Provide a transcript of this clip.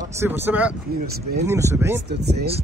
07 72 72 96.